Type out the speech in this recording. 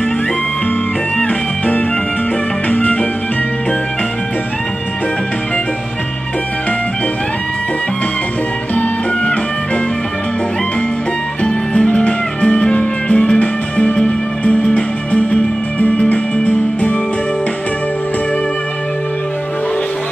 (no speech)